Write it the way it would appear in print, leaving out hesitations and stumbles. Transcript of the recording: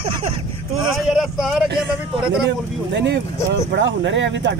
توں یار تاں رکھیا، میں وی تہاڈے طرح مولوی ہو۔ نہیں، نہیں، بڑا ہنر ہے وی تہاڈا۔